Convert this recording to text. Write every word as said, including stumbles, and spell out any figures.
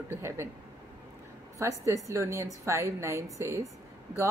To heaven. First Thessalonians five nine says, God.